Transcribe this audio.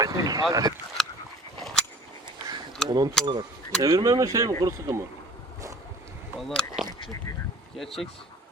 Şey, abi. Kolontu olarak. Çevirme mi şey mi, kuru sıkı mı? Vallahi gerçek.